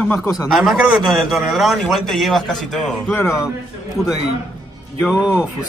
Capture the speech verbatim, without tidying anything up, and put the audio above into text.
Más cosas, ¿no? Además creo que con el Torneo Dragon igual te llevas casi todo. Claro, puta, y yo.